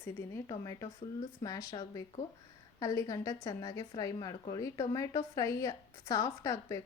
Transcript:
Tomato full smash ಆಗಬೇಕು, ಅಲ್ಲಿ ಗಂಟ ಚೆನ್ನಾಗಿ ಫ್ರೈ ಮಾಡ್ಕೊಳ್ಳಿ. Tomato fry soft ಆಗಬೇಕು.